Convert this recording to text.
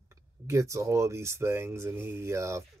gets a hold of these things and he